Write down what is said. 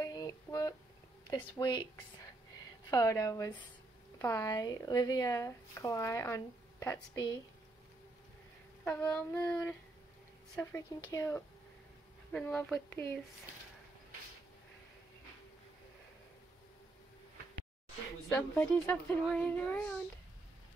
This week's photo was by Livia Kawai on Petzbe. A little moon. So freaking cute. I'm in love with these. Somebody's up and running around.